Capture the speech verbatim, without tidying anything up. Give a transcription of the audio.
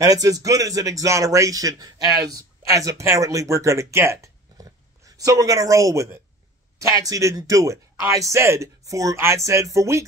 And it's as good as an exoneration as, as apparently we're gonna get. So we're gonna roll with it. Taxi didn't do it. I said for I said for weeks.